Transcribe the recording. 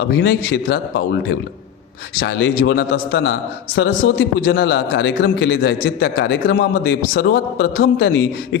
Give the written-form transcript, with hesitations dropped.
अभिनय क्षेत्रात पाऊल ठेवलं. शालेय जीवनात असताना सरस्वती पूजनाला कार्यक्रम केले जायचे. त्या कार्यक्रमामध्ये सर्वात प्रथम त्यांनी एक